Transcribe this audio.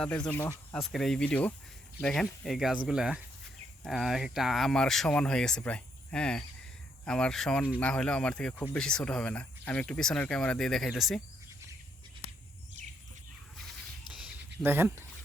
তাদের জন্য আজকের এই ভিডিও। দেখেন এই গাছগুলা একটা আমার সমান হয়ে গেছে প্রায়। হ্যাঁ, আমার সমান না হলেও আমার থেকে খুব বেশি ছোট হবে না। আমি একটু পিছনের ক্যামেরা দিয়ে দেখাইতেছি। দেখেন।